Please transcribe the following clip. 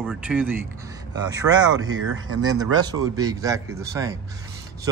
Over to the shroud here, and then the rest of it would be exactly the same.